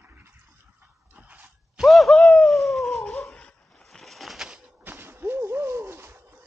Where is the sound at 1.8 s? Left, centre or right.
Centre.